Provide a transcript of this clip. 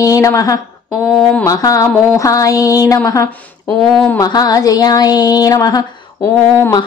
నమః. ఓం మహామోహాయ నమః. ఓం మహాజయాయ నమః. ఓం.